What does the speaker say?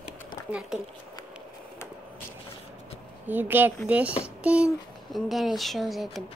Nothing. You get this thing, and then it shows at the